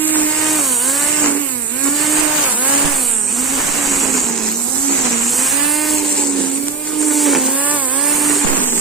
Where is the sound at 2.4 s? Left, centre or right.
Right.